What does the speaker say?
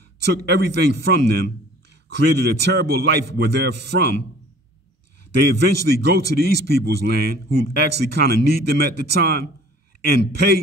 Took everything from them, created a terrible life where they're from. They eventually go to these people's land who actually kind of need them at the time and pay.